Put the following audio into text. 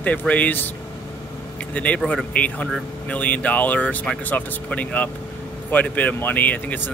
They've raised in the neighborhood of $800 million. Microsoft is putting up quite a bit of money. I think it's in